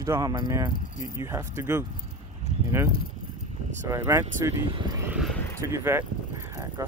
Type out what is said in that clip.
Down, my man. You have to go, you know. So I went to the vet. I got